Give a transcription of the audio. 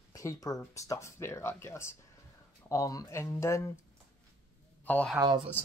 paper stuff there, I guess. And then I'll have